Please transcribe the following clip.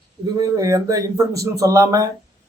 இதுவுமே எந்த இன்ஃபர்மேஷனும் சொல்லாமல்.